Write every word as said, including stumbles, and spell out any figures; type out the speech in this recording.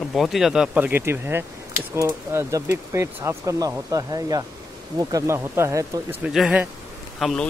बहुत ही ज़्यादा परगेटिव है। इसको जब भी पेट साफ़ करना होता है या वो करना होता है तो इसमें जो है हम लोग।